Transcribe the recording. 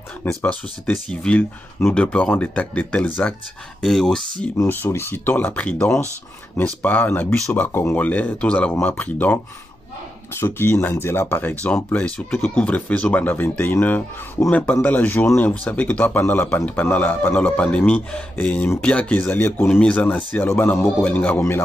N'est-ce pas, société civile, nous déplorons de tels actes et aussi nous sollicitons la prudence, n'est-ce pas, na biso ba Congolais, tozala vraiment prudent soki na nzela par exemple, et surtout que couvre-feu ezobanda 21h ou même pendant la journée. Vous savez que toi, pendant la pandémie, et mpiaka ezali, économie eza na se, aloba na mboka balingaka komela.